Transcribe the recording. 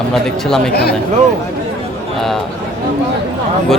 আমরা দেখছিলাম এখানে।